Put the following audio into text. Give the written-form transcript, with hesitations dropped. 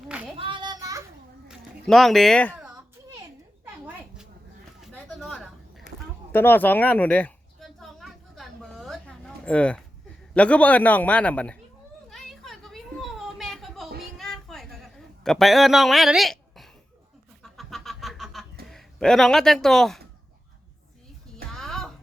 มาแล้วนะ น้องเด้ ไม่เห็นแต่งไว้ ไหนต้นนอดอ่ะ ต้นอ้อสองงานหุ่นเด้ จนทองงานคือกันเบิร์ด เออ แล้วก็บ่เอิ้นน้องมานำบัดนี้ มีหูไงข่อยก็มีหูแม่ข่อยบอกมีงานข่อยก็ ก็ไปเอิ้นน้องมาเดี๋ยวนี้ ไปเอิ้นน้องมาแต่งตัว สีเขียว